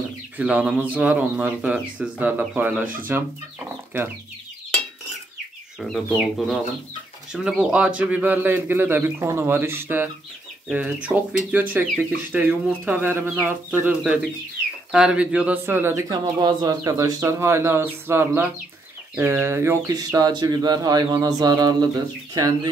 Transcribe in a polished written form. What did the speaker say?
Planımız var. Onları da sizlerle paylaşacağım. Gel. Şöyle dolduralım. Şimdi bu acı biberle ilgili de bir konu var. İşte çok video çektik. İşte yumurta verimini arttırır dedik. Her videoda söyledik ama bazı arkadaşlar hala ısrarla yok işte acı biber hayvana zararlıdır. Kendi